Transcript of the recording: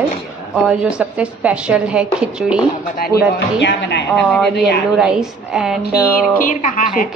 और जो सबसे स्पेशल है खिचड़ी उड़द की और yellow rice and खीर कहाँ है?